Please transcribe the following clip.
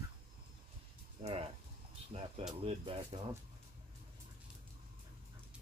All right, snap that lid back on.